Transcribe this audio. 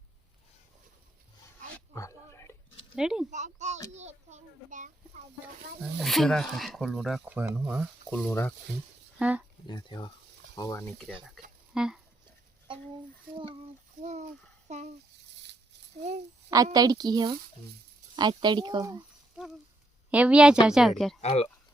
Ready. જરાક જ ખુલ્લું રાખવાનું, હા, ખુલ્લું રાખવું. હા. ત્યાંથી હવા નીકળ્યા રાખે. હા, આ તડકી હે હો. આ તડકો હે. વ્યા જાવ જાવ ઘેર. હાલો.